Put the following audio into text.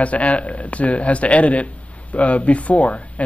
Has to edit it before.